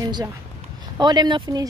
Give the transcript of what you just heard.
Ginger. Oh, them not finish.